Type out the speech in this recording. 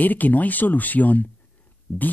Que no hay solución.